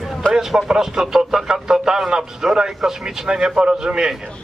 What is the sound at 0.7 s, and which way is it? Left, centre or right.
Speech, centre.